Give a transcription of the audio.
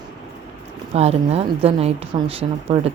பாருங்கள், இதுதான் night function அப்போ எடுத்த.